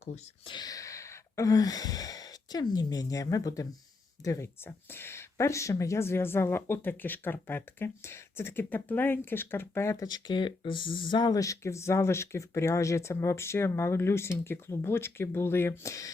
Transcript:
Кусь. Тем не менее, ми будемо дивитися. Першими я зв'язала отакі шкарпетки. Це такі тепленькі шкарпеточки з залишків пряжі. Це взагалі малюсінькі клубочки були.